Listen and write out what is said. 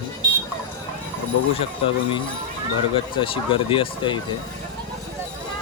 तर बघू शकता तुम्ही, भरगच्च अशी गर्दी असते इथे.